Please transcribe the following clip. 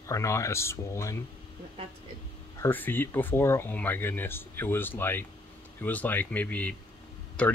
Are not as swollen. That's good. Her feet before, oh my goodness, it was like maybe 30.